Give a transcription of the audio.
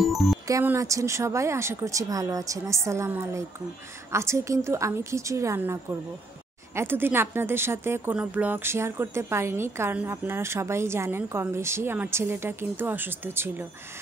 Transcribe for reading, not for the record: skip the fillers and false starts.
কেমন আছেন সবাই? আশা করছি ভালো আছেন। আসসালামু আলাইকুম। আজকে কিন্তু আমি খিচুড়ি রান্না করব। এতদিন আপনাদের সাথে কোনো ব্লগ শেয়ার করতে পারিনি, কারণ আপনারা সবাই জানেন কম বেশি আমার ছেলেটা কিন্তু অসুস্থ ছিল।